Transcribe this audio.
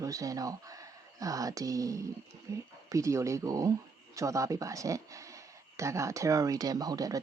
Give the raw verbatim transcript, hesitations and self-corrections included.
လို့ရှိရင်တော့အာဒီဗီဒီယိုလေးကိုကျော်သွားပေးပါရှင်ဒါက tarot reading မဟုတ်တဲ့အတွက်။